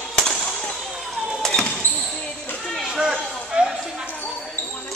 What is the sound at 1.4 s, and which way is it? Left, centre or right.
Basketball bounce, centre.